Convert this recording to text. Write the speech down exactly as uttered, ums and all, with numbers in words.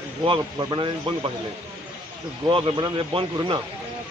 गोवा गव्हर्मेंटान बंद करपाक आशिल्लें, गोवा गव्हर्मेंटान हें बंद करूं ना.